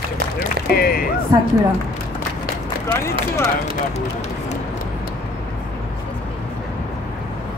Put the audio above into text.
Sakura.